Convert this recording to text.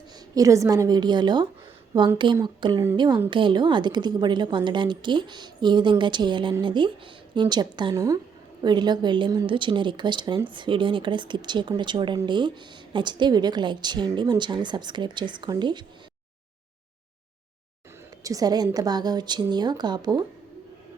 ఈరోజు మన వీడియోలో వంకాయ మొక్కల నుండి వంకాయలు అధిక దిగుబడిలో పొందడానికి ఏ విధంగా చేయాలన్నది నేను చెప్తాను. వీడియోలోకి వెళ్ళే ముందు చిన్న రిక్వెస్ట్ ఫ్రెండ్స్, వీడియోని ఎక్కడ స్కిప్ చేయకుండా చూడండి. నచ్చితే వీడియోకి లైక్ చేయండి, మన ఛానల్ సబ్స్క్రైబ్ చేసుకోండి. చూసారా ఎంత బాగా వచ్చిందో కాపు.